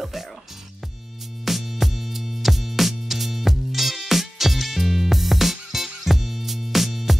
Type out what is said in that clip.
Wheelbarrow.